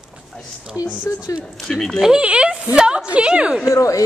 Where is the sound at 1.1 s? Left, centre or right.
Left.